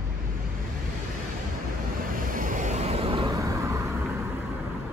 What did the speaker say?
(no speech)